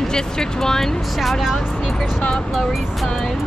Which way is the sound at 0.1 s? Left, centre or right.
Centre.